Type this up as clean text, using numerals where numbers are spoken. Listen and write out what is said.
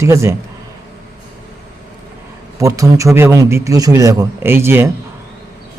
ঠিক আছে? প্রথম ছবি এবং দ্বিতীয় ছবি দেখো, এই যে।